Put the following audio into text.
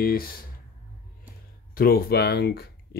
Trust Bank.